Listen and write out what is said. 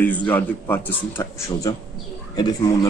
Rüzgarlık parçasını takmış olacağım. Hedefim onları.